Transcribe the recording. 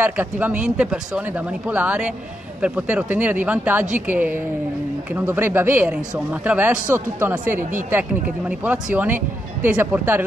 Cerca attivamente persone da manipolare per poter ottenere dei vantaggi che non dovrebbe avere, insomma, attraverso tutta una serie di tecniche di manipolazione tese a portare